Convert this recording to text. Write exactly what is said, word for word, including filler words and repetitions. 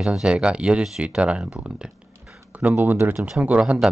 개선세가 이어질 수 있다라는 부분들, 그런 부분들을 좀 참고로 한다면.